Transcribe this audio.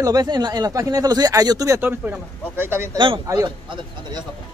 Lo ves en las páginas, lo sube a YouTube y a todos mis programas. Ok, está bien, está bien. Vamos, adiós. Ándale, ándale, ya está.